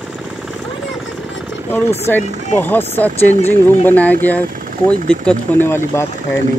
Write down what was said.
और उस साइड बहुत सा चेंजिंग रूम बनाया गया है, कोई दिक्कत होने वाली बात है नहीं।